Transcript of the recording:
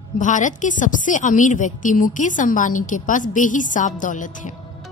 भारत के सबसे अमीर व्यक्ति मुकेश अंबानी के पास बेहिसाब दौलत है।